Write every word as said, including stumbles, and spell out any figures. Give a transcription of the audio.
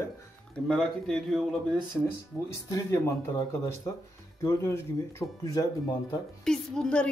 Merak ediyor olabilirsiniz. Bu istiridye mantarı arkadaşlar. Gördüğünüz gibi çok güzel bir mantar. Biz bunları